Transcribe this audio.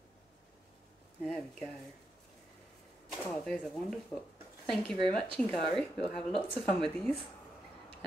There we go. Oh, those are wonderful. Thank you very much, Ingari. We'll have lots of fun with these.